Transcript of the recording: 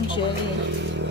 Ntsev li.